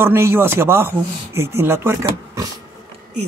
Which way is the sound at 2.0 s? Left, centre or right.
Centre.